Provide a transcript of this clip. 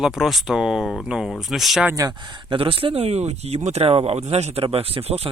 Просто, ну, знущання над рослиною, йому треба однозначно треба всім флоксам.